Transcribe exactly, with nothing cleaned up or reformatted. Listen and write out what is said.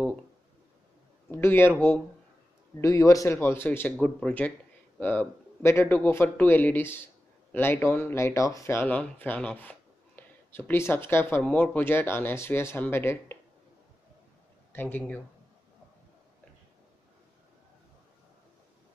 Do your home, do yourself also. It's a good project. Uh, better to go for two L E Ds, light on, light off, fan on, fan off. So please subscribe for more project on S V S Embedded. Thanking you.